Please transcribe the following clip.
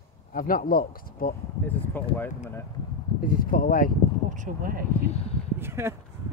I've not looked, but... His is put away at the minute. His is put away. Put away? Yeah.